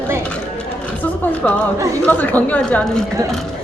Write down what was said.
네. 수습하지 마. 입맛을 강요하지 않으니까.